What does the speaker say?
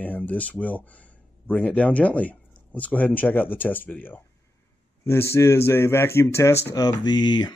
And this will bring it down gently. Let's go ahead and check out the test video. This is a vacuum test of the